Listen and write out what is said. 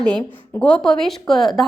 गोपवेश.